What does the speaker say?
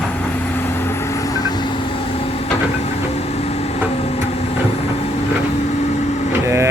Yeah.